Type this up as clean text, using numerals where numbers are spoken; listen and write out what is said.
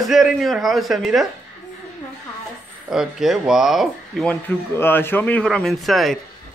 Is there in your house, Ameera? This is my house. Okay, wow. You want to show me from inside?